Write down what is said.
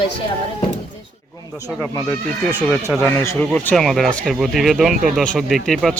দর্শক, আপনাদের তৃতীয় শুভেচ্ছা জানিয়ে শুরু করছে আমাদের আজকের প্রতিবেদন। তো দর্শক দেখতেই পাচ্ছেন।